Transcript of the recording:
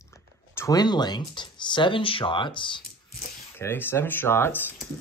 Twin linked, 7 shots. Okay, 7 shots.